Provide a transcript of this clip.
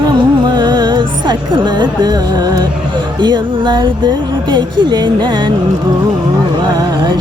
Mı sakladı? Yıllardır beklenen bu aşk.